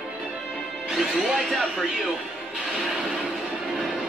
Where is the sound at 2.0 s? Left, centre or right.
Centre.